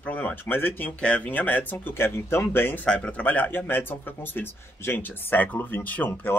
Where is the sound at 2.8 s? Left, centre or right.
Centre.